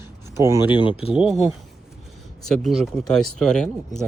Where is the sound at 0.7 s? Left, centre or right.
Centre.